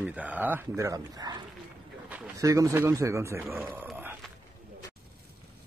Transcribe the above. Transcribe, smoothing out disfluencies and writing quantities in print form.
내려갑니다. 슬금슬금 슬금슬금.